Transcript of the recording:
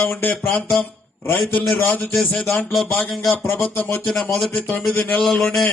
ఉండే ప్రాంతం. రైతుల్ని రాజు చేసే దాంట్లో భాగంగా ప్రభుత్వం వచ్చిన మొదటి 9 నెలల్లోనే.